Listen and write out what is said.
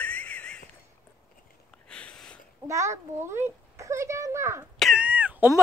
나 몸이 크잖아. 엄마.